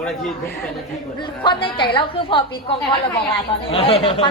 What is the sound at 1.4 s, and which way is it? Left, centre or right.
A woman's voice, centre.